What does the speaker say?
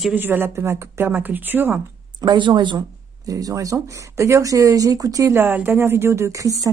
Dirige vers la permaculture. Bah, ils ont raison. Ils ont raison. D'ailleurs, j'ai écouté la dernière vidéo de Chris.